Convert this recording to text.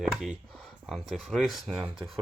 Який антифриз, не антифриз.